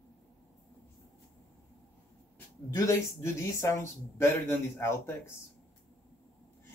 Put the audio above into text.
Do these sounds better than these Altecs?